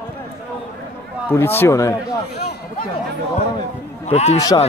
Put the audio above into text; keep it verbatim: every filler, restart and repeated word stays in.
Punizione per Team Shark.